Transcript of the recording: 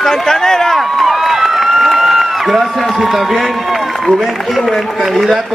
Santanera. Gracias, y también Rubén Kiwen, candidato.